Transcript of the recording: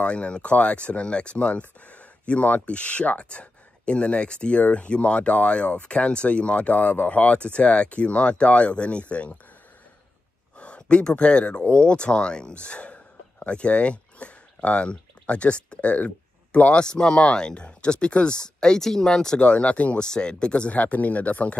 In a car accident next month. You might be shot in the next year. You might die of cancer. You might die of a heart attack. You might die of anything. Be prepared at all times, okay? I just, it blasts my mind. Just because 18 months ago, nothing was said because it happened in a different